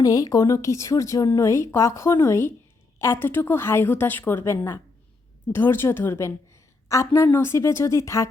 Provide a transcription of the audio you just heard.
কোনো কিছুর জন্যই কখনোই এতটুকু হাই হুতাশ করবেন না, ধৈর্য ধরবেন। আপনার নসিবে যদি থাকে।